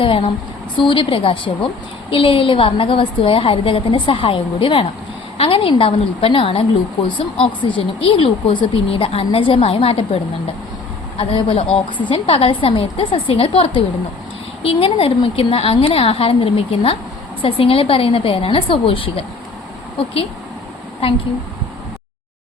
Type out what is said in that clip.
വേണം? സൂര്യപ്രകാശവും ഇലയിലെ വർണ്ണക വസ്തുവായ ഹരിതകത്തിന്റെ സഹായവും കൂടി വേണം. അങ്ങനെ ഉണ്ടാവുന്ന ഉൽപ്പന്നമാണ് ഗ്ലൂക്കോസും ഓക്സിജനും. ഈ ഗ്ലൂക്കോസ് പിന്നീട് അന്നജമായി മാറ്റപ്പെടുന്നുണ്ട്. അതേപോലെ ഓക്സിജൻ പകൽ സമയത്ത് സസ്യങ്ങൾ പുറത്തുവിടുന്നു. അങ്ങനെ ആഹാരം നിർമ്മിക്കുന്ന സസ്യങ്ങളെ പറയുന്ന പേരാണ് സ്വപോഷികൾ. Okay, thank you.